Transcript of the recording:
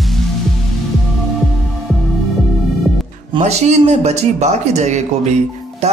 Machine में बची बाकी जगह को भी।